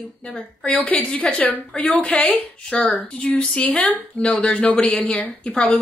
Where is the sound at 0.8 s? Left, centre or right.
Left.